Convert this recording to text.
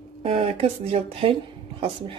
كاس ديال الطحين خاص.